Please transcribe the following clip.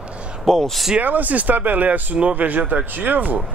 Bom, se ela se estabelece no vegetativo,